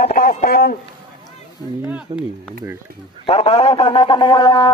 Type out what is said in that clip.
नहीं है बैटिंग। और बॉलिंग करने के लिए।